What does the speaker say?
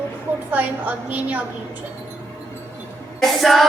Duchu Twoim odmieni oblicze.